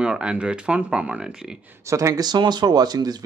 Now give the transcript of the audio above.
Your Android phone permanently. So thank you so much for watching this video.